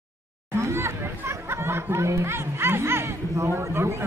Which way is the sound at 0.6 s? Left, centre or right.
Right.